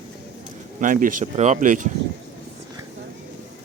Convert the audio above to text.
Найбільше приваблюють.